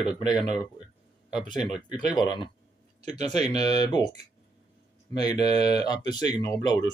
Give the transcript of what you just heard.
Med egen apelsindryck. Vi provar den. Tyckte en fin burk med apelsiner och blad och.